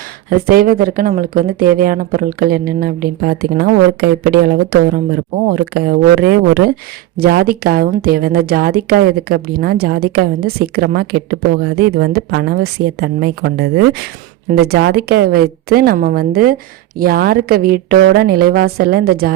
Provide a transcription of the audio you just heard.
அது செய்வதற்கு நம்மளுக்கு வந்து தேவையான பொருட்கள் என்னென்ன அப்படின்னு பார்த்தீங்கன்னா, ஒரு கைப்பிடி அளவு துவரம் பருப்பும் ஒரே ஒரு ஜாதிக்காயும் தேவை. இந்த ஜாதிக்காய் எதுக்கு அப்படின்னா, ஜாதிக்காய் வந்து சீக்கிரமாக கெட்டு போகாது. இது வந்து பணவசிய தன்மை கொண்டது. இந்த ஜாதிக்காய் வைத்து நம்ம வந்து யாருக்கு வீட்டோட நிலைவாசலில் இந்த